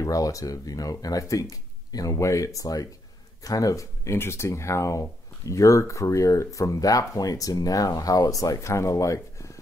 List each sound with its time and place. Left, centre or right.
0.0 s speech: left